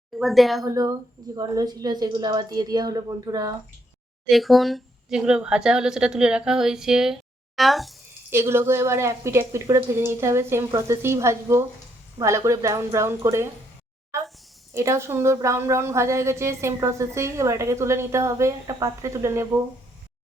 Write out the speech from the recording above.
একবার দেওয়া হলো, যে করলা ছিল সেগুলো আবার দিয়ে দেওয়া হলো বন্ধুরা। দেখুন যেগুলো ভাজা হলো সেটা তুলে রাখা হয়েছে। এগুলোকে এবারে এক পিঠ এক পিঠ করে ভেজে নিতে হবে। সেম প্রসেসেই ভাজবো, ভালো করে ব্রাউন ব্রাউন করে। এটাও সুন্দর ব্রাউন ব্রাউন ভাজা হয়ে গেছে, সেম প্রসেসেই এবার এটাকে তুলে নিতে হবে, একটা পাত্রে তুলে নেব।